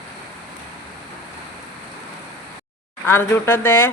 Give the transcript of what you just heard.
അർജൂട്ടെന്തേ?